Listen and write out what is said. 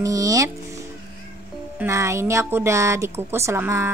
Menit. Nah, ini aku udah dikukus selama